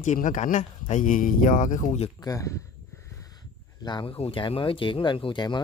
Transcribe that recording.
Chim cá cảnh á, tại vì do cái khu vực làm cái khu trại mới, chuyển lên khu trại mới.